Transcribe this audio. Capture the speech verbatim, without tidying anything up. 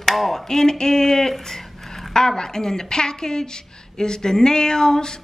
All in it. All right, and then the package is the nails.